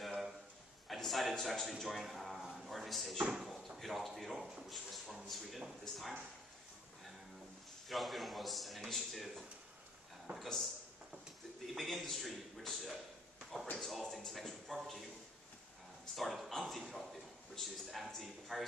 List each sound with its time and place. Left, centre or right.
0.0 s a sound: centre
0.8 s a man's voice: centre
2.5 s a sound: centre
3.4 s speech: centre
7.9 s speech: centre
16.2 s a man's voice: centre